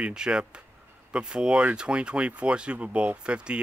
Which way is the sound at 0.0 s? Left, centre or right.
Centre.